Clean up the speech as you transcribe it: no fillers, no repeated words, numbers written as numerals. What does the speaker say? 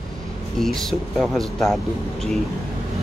Isso é o resultado de